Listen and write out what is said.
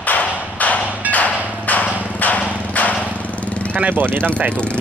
ข้างในโบสถ์นี้ต้องใส่ถุง